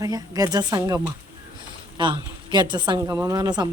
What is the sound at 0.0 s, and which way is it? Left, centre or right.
A woman's voice, centre.